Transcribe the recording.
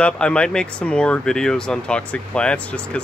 I might make some more videos on toxic plants just because